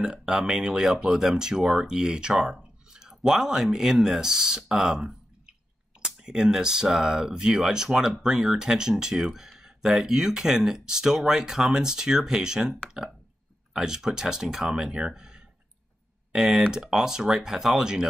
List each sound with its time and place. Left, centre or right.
0.0 s speech: centre
13.7 s speech: centre